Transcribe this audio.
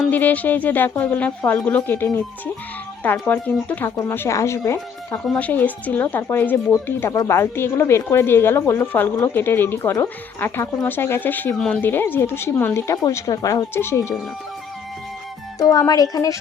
মন্দিরে এসে এই যে দেখো এগুলো ফলগুলো কেটে নিচ্ছি। তারপর কিন্তু ঠাকুরমশাই আসবে। ঠাকুরমশাই এসছিলো, তারপর এই যে বটি, তারপর বালতি এগুলো বের করে দিয়ে গেল, বললো ফলগুলো কেটে রেডি করো। আর ঠাকুরমশাই গেছে শিব মন্দিরে, যেহেতু শিব মন্দিরটা পরিষ্কার করা হচ্ছে সেই জন্য। তো আমার এখানে।